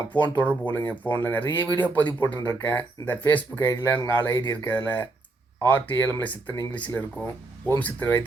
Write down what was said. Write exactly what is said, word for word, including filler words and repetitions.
Phone தொடர்பு கொள்ளுங்க. ஃபோனில் நிறைய வீடியோ பதிவு போட்டுருக்கேன். இந்த ஃபேஸ்புக் ஐடியில் எனக்கு நாலு ஐடி இருக்குது. அதில் ஆர்டி ஏழுமலை சித்தன் இங்கிலீஷில் இருக்கும். ஓம் சித்தர் வைத்திய.